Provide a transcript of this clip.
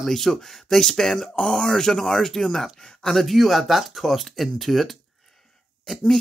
So they spend hours and hours doing that. And if you add that cost into it, it makes